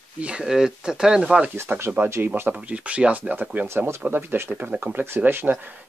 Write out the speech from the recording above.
Ich teren walki jest także bardziej, można powiedzieć, przyjazny atakującemu. Co prawda widać tutaj pewne kompleksy leśne.